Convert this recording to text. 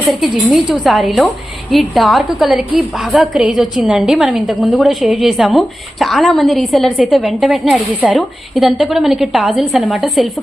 వచ్చేసరికి జిమ్మీచూ సారీలో ఈ డార్క్ కలర్ కి బాగా క్రేజ్ వచ్చిందండి. మనం ఇంతకు ముందు కూడా షేర్ చేసాము. చాలా మంది రీసెల్లర్స్ అయితే వెంట వెంటనే అడిగేశారు. ఇదంతా కూడా మనకి టాజిల్స్ అనమాట, సెల్ఫ్.